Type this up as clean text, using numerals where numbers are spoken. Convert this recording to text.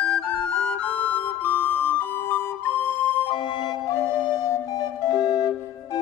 (no speech)